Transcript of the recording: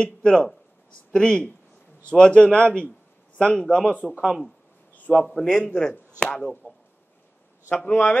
મિત્ર, સ્ત્રી, સ્વજનાદિ સંગમ સુખમ સ્વપ્નેન્દ્ર જાલોપમ. સપનું આવે.